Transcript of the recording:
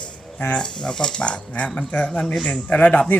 นะฮะเราก็ปาดนะฮะมันจะนั่นนิดนึงแต่ระดับนี้